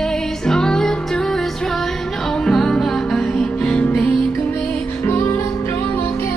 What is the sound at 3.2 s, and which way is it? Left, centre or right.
Music, centre.